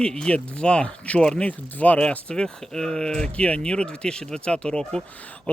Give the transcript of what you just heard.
Є два чорних, два рестових Kia Niro 2020 року.